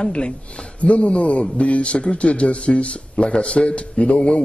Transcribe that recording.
Handling? No, no, no. The security agencies, like I said, you know, when